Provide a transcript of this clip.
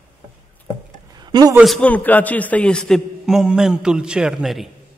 Nu vă spun că acesta este momentul cernerii.